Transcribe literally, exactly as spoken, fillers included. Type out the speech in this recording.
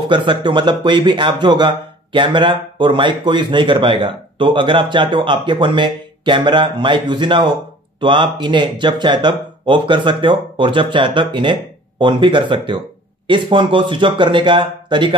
कर सकते हो, मतलब कोई भी ऐप जो होगा कैमरा और माइक को यूज नहीं कर पाएगा। तो अगर आप चाहते हो आपके फोन में camera mic use ही ना हो तो आप इन्हें जब चाहे तब ऑफ कर सकते हो और जब चाहे तब इन्हें ऑन भी कर सकते हो। इस फोन को स्विच ऑफ करने का तरीका।